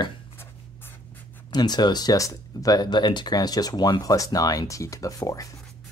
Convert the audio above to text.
And so it's just, the integrand is just 1 plus 9t to the fourth.